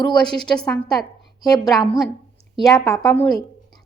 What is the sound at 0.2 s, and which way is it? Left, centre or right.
Speech, centre.